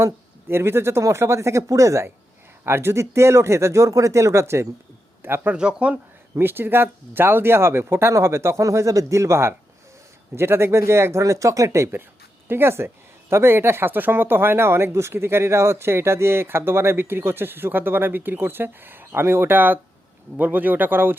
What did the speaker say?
এর ভিতর যত মশলাপাতি থাকে পুড়ে যায়। আর যদি তেল ওঠে, তা জোর করে তেল ওঠাচ্ছে। আপনার যখন মিষ্টির গাছ জাল দেওয়া হবে, ফোটানো হবে, তখন হয়ে যাবে দিলবাহার, যেটা দেখবেন যে এক ধরনের চকলেট টাইপের, ঠিক আছে। তবে এটা স্বাস্থ্যসম্মত হয় না। অনেক দুষ্কৃতিকারীরা হচ্ছে এটা দিয়ে খাদ্য বানায় বিক্রি করছে, শিশু খাদ্য বানায় বিক্রি করছে। আমি ওটা বলবো যে ওটা করা উচিত।